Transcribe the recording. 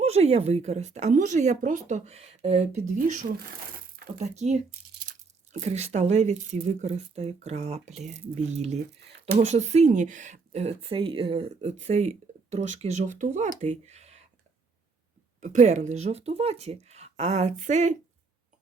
Може, я використаю, а може, я просто підвішу отакі кришталеві ці використаю краплі білі. Того, що сині, цей трошки жовтуватий, перли жовтуваті, а цей.